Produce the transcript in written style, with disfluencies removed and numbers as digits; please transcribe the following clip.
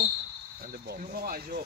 Grande bomba.